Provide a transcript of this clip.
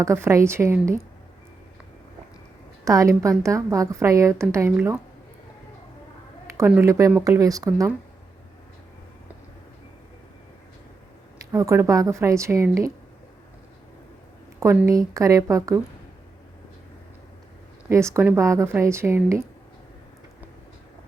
బాగా ఫ్రై చేయండి. తాలింపు అంతా బాగా ఫ్రై అవుతున్న టైంలో కొన్ని ఉల్లిపాయ ముక్కలు వేసుకుందాం. అవి కూడా బాగా ఫ్రై చేయండి. కొన్ని కరివేపాకు వేసుకొని బాగా ఫ్రై చేయండి.